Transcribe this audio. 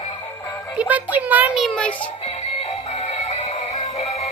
Bir bakayım var mıymış?